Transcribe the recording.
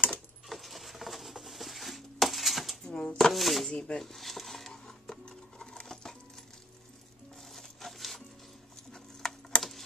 Well, it's not easy, but.